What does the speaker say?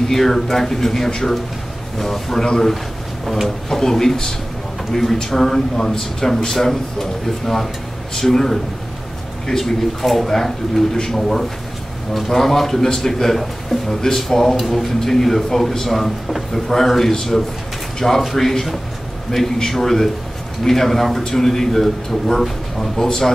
Here back in New Hampshire for another couple of weeks. We return on September 7th, if not sooner, in case we get called back to do additional work. But I'm optimistic that this fall we'll continue to focus on the priorities of job creation, making sure that we have an opportunity to work on both sides.